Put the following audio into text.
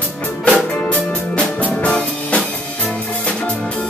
(no speech)